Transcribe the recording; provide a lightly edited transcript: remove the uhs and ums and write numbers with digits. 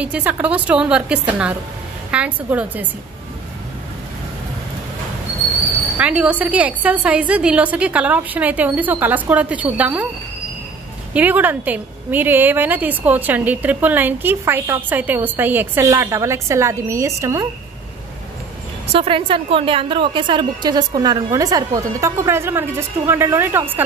ఇచ్చేసి అక్కడ ఒక స్టోన్ వర్క్ ఇస్తున్నారు హ్యాండ్స్ కూడా వచ్చేసి. అండ్ ఇవి వచ్చరికి ఎక్సెల్ సైజు, దీనిలో వచ్చరికి కలర్ ఆప్షన్ అయితే ఉంది. సో కలర్స్ కూడా అయితే చూద్దాము. ఇవి కూడా అంతే, మీరు ఏవైనా తీసుకోవచ్చండి. 999కి 5 టాప్స్ అయితే వస్తాయి. XL, double XL అది మీ ఇష్టము. సో ఫ్రెండ్స్ అనుకోండి, అందరూ ఒకేసారి బుక్ చేసేసుకున్నారనుకోండి సరిపోతుంది. తక్కువ ప్రైస్లో మనకి జస్ట్ 200లోనే టాప్స్.